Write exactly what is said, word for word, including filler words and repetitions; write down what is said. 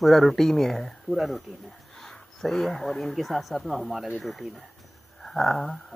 पूरा रूटीन ही है। पूरा रूटीन है। सही है। और इनके साथ साथ में हमारा भी रूटीन है। हाँ।